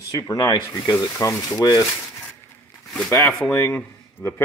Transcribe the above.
Super nice because it comes with the baffling, the